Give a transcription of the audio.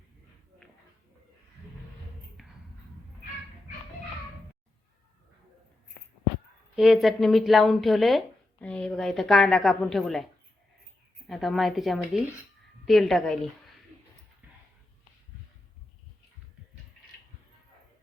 हे चटणी मीठ लावून ठेवले आणि हे बघा, इथं कांदा कापून ठेवलाय. आता माय त्याच्यामध्ये तेल टाकायली.